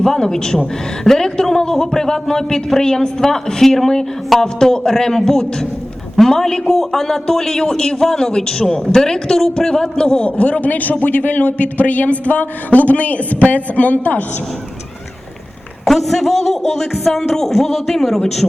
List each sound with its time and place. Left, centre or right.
0.0 s a man's voice: centre
10.2 s a man's voice: left
15.8 s a man's voice: centre